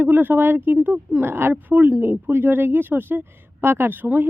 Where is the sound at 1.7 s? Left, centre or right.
Right.